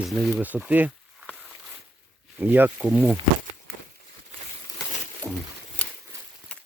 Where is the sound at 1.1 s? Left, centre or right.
Centre.